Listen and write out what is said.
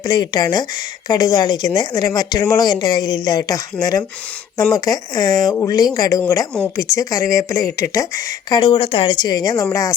ഇട്ടാണ് കടുക് താളിക്കുന്നത്. അന്നേരം വറ്റൽമുളക് എന്റെ കയ്യിലില്ല കേട്ടോ. അന്നേരം നമുക്ക് ഉള്ളിയും കടുകും കൂടെ മൂപ്പിച്ച് കറിവേപ്പില ഇട്ടിട്ട് കടുക് കൂടെ താളിച്ച് കഴിഞ്ഞാൽ നമ്മുടെ.